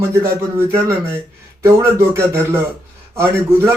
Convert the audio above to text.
म्हणजे काय पण विचारलं नाही, तेवढं डोक्यात धरलं आणि गुजरात.